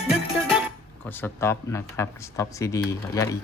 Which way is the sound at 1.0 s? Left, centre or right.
Centre.